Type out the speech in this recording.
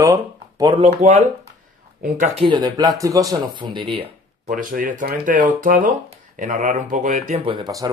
Por lo cual un casquillo de plástico se nos fundiría. Por eso directamente he optado en ahorrar un poco de tiempo y de pasar.